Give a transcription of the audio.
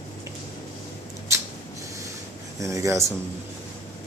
And they got some.